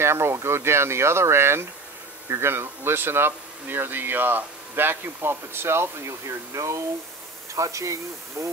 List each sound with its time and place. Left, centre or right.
0.0 s speech: right
7.5 s speech: right